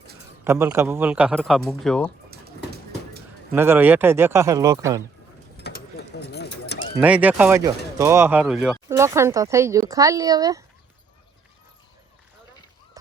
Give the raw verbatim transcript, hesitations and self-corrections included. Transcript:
ટબલકા બબલકા હરખા મૂકજો હો. નગર હેઠે દેખાશે લોખંડ. નહીં દેખાવા જો તો સારું લ્યો. લોખંડ તો થઈ ગયું ખાલી હવે.